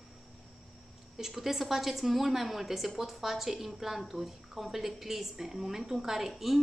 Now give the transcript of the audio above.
Deci puteți să faceți mult mai multe, se pot face implanturi, ca un fel de clisme. În momentul în care